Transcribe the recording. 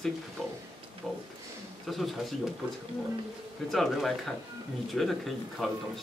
Unsinkable boat，这艘船是永不沉没的。所以照人来看，你觉得可以依靠的东西。